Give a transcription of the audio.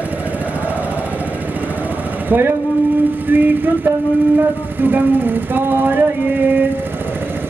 स्वयं स्वीकृतं न सुगं कारयेत्.